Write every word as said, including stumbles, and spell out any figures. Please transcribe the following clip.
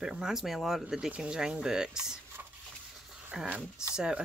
But it reminds me a lot of the Dick and Jane books. Um, so I